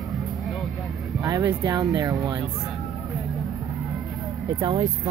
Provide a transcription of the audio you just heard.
I was down there once. It's always fun.